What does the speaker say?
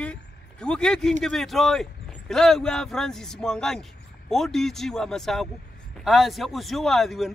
Kĩw'ũ kĩĩ kingĩvĩte oĩ, ĩla wew'aa Francis Mwangangi, ũũ DG wa Masaku, asya ũsĩ wathiwe.